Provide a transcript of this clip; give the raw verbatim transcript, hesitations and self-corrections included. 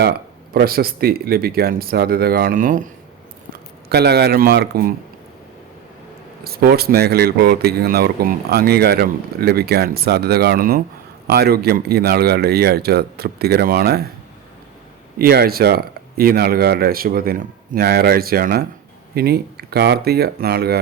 പ്രശസ്തി ലഭിക്കാൻ സാധ്യത കാണുന്നു. കലാകാരന്മാർക്കും സ്പോർട്സ് മേഖലയിൽ പ്രവർത്തിക്കുന്നവർക്കും അംഗീകാരം ലഭിക്കാൻ സാധ്യത കാണുന്നു. ആരോഗ്യം ഈ നാളുകാരുടെ ഈ ആഴ്ച തൃപ്തികരമാണ്. ഈ ആഴ്ച ഈ നാളുകാരുടെ ശുഭദിനം ഞായറാഴ്ചയാണ്. ഇനി കാർത്തിക നാളുകാർ.